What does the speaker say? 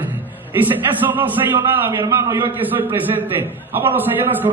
Dice, eso no sé yo nada, mi hermano, yo aquí estoy presente. Vámonos allá a las.